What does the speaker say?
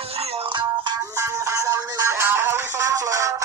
This is how we make it, how we fucking flow.